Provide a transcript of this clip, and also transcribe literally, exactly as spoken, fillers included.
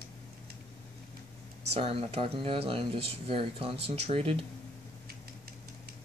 Sorry I'm not talking, guys. I'm just very concentrated.